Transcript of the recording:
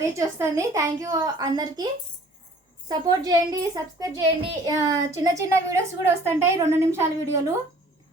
Reach వస్తుంది. Thank you అందరికీ. Support చేయండి, సబ్స్క్రైబ్ చేయండి. చిన్న చిన్న వీడియోస్ కూడా వస్తుంటాయి, 2 నిమిషాల వీడియోలు.